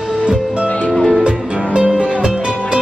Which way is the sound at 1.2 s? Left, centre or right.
Right.